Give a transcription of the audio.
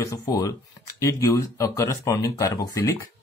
SO4, it gives a corresponding carboxylic.